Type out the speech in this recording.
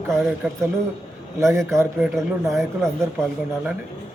కార్యకర్తలు, అలాగే కార్పొరేటర్లు, నాయకులు అందరూ పాల్గొనాలని.